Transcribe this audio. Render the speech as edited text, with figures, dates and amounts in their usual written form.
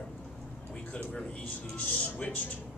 We could have very easily switched.